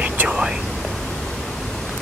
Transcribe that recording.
Enjoy.